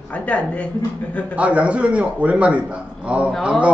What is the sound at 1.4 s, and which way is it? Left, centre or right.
Speech, centre.